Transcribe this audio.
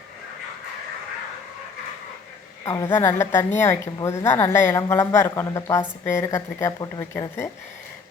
அவ்வளோதான். நல்லா தண்ணியாக வைக்கும்போது தான் நல்லா இளங்குழம்பா இருக்கணும். இந்த பாசிப்பயிறு கத்திரிக்காய் போட்டு வைக்கிறது.